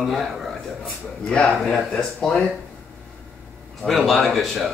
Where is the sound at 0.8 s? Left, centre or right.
Centre.